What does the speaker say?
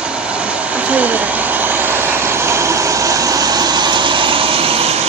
I'll tell you later.